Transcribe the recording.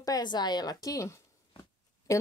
Pesar ela aqui. Eu